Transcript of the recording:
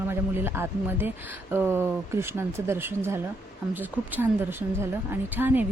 माझ्या मुलीला आतमध्ये कृष्णांचं दर्शन झालं. आमचं खूप छान दर्शन झालं आणि छान आहे.